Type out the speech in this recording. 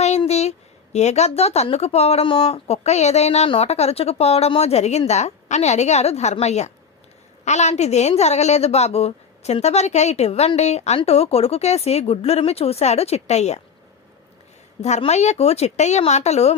ఏమైంది? ఏ గద్దో తన్నుకుపోవడమో, కుక్క ఏదైనా నోట కరుచుకుపోవడమో జరిగిందా అని అడిగాడు ధర్మయ్య. అలాంటిదేం జరగలేదు బాబు, చింతబరిక ఇటివ్వండి అంటూ కొడుకుకేసి గుడ్లురిమి చూశాడు చిట్టయ్య. ధర్మయ్యకు చిట్టయ్య మాటలు